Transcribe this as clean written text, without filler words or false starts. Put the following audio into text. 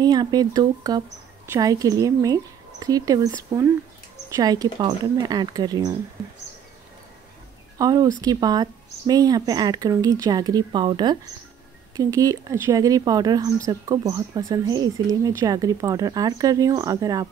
यहाँ पे 2 कप चाय के लिए मैं 3 टेबलस्पून चाय के पाउडर मैं ऐड कर रही हूँ। और उसके बाद मैं यहाँ पे ऐड करूँगी जैगरी पाउडर, क्योंकि जैगरी पाउडर हम सबको बहुत पसंद है, इसीलिए मैं jaggery powder add कर रही हूँ। अगर आप